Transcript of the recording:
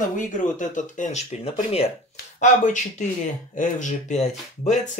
Выигрывают этот эндшпиль. Например, АБ4, FG5, BC.